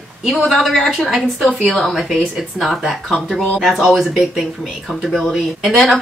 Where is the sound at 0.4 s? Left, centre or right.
Centre.